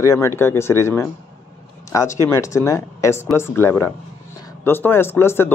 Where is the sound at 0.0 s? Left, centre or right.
Centre.